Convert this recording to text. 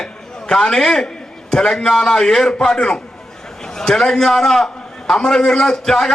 కానీ తెలంగాణ ఏర్పాటును, తెలంగాణ అమరవీరుల త్యాగ.